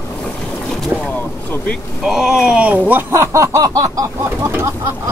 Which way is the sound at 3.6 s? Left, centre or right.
Right.